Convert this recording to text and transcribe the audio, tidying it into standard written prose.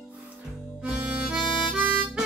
(no speech)